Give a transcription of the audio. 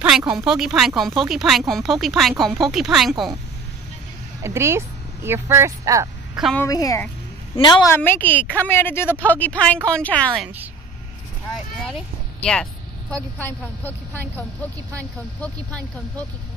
Pine cone, pokey pine cone, pokey pine cone, pokey pine cone, pokey pine cone. Idris, you're first up. Come over here. Noah, Mickey, come here to do the pokey pine cone challenge. All right, you ready? Yes. Pokey pine cone, pokey pine cone, pokey pine cone, pokey pine cone, pokey.